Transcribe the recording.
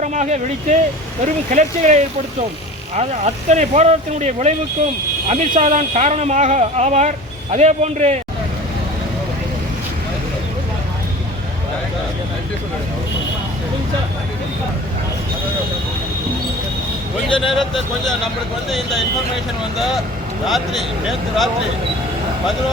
வெடித்து பெரும் கிளர்ச்சிகளை ஏற்படுத்தும். அத்தனை போராட்டத்தினுடைய விளைவுக்கும் அமித்ஷா தான் காரணமாக ஆவார். அதே போன்று கொஞ்ச நேரத்தை கொஞ்சம் நம்மளுக்கு வந்து இந்த இன்ஃபர்மேஷன் வந்து ராத்திரி, நேற்று ராத்திரி 11.